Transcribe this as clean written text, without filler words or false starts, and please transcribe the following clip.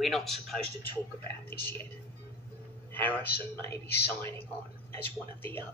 We're not supposed to talk about this yet. Harrison may be signing on as one of the